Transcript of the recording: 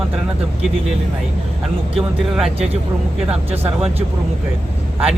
मुख्यमंत्र्यांना धमकी दिलेली नाही आणि मुख्यमंत्री राज्याचे प्रमुख आहेत, आमच्या सर्वांचे प्रमुख आहेत आणि.